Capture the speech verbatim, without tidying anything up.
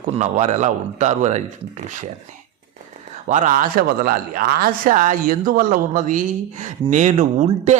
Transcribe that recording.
వారు ఎలా ఉంటారు అనేటువంటి విషయాన్ని. వారు ఆశ వదలాలి. ఆశ ఎందువల్ల ఉన్నది? నేను ఉంటే.